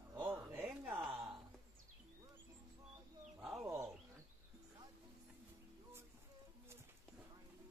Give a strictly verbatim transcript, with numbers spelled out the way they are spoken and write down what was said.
Oh, venga. Bravo.